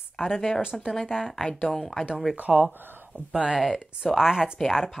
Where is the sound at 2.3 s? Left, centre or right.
Right.